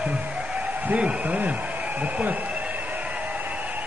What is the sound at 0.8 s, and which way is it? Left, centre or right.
Speech, right.